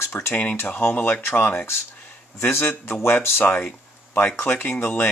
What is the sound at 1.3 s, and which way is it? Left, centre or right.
Speech, left.